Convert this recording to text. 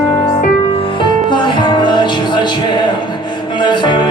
А иначе зачем на земле?